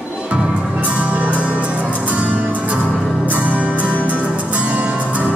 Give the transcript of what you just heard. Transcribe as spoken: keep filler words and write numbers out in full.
(no speech)